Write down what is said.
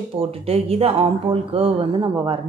போட்டுட்டு இதை ஆம்போல் கர்வ் வந்து நம்ம வரைஞ்சி.